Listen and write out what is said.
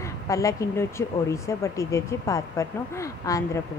పర్లాకిమిడి వచ్చి ఒడిశా, బట్ ఇది వచ్చి పాతపట్నం ఆంధ్రప్రదేశ్.